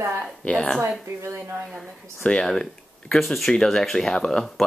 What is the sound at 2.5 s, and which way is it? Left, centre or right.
Speech, centre.